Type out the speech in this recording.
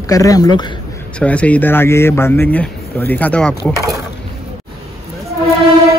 कर रहे हैं हम लोग। सो ऐसे इधर आगे ये बांधेंगे, तो दिखाता हूँ आपको।